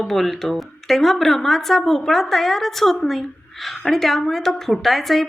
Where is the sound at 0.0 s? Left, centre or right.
Centre.